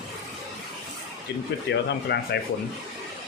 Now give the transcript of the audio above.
กินก๋วยเตี๋ยวท่ามกลางสายฝน